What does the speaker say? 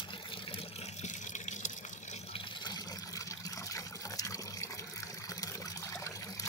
(no speech)